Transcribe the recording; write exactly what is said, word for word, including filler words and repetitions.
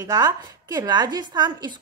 कि राजस्थान।